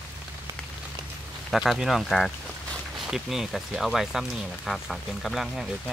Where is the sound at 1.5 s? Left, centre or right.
Centre.